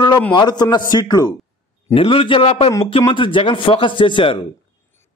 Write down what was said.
మారుతున్న సీట్లు. నెల్లూరు జిల్లాపై ముఖ్యమంత్రి జగన్ ఫోకస్ చేశారు.